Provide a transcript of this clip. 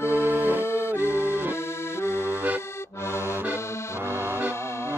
그리움.